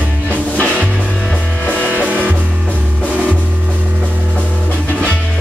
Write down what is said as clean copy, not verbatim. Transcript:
(no speech)